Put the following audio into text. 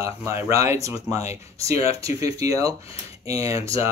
My rides with my CRF250L, and